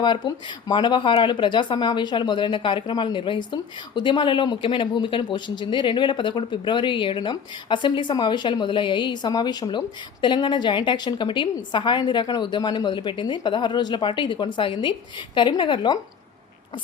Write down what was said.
వార్పు, మానవహారాలు, ప్రజా సమావేశాలు మొదలైన కార్యక్రమాలు నిర్వహిస్తూ ఉద్యమాలలో ముఖ్యమైన భూమికను పోషించింది. 2011 ఫిబ్రవరి 7న అసెంబ్లీ సమావేశాలు మొదలయ్యాయి. ఈ సమావేశంలో తెలంగాణ joint action committee సహాయ నిరాకరణ ఉద్యమాన్ని మొదలుపెట్టింది. 16 రోజుల పాటు ఇది కొనసాగింది. కరీంనగర్లో.